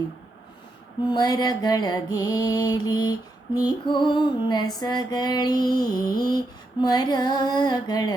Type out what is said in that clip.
मरगळ गेली निघून सगळी, मरगळ.